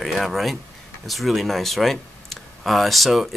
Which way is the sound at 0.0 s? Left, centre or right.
Centre.